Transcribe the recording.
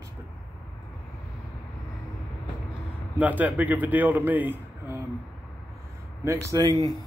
But not that big of a deal to me. Next thing